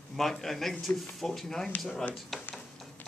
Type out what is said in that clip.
Negative 49, is that right?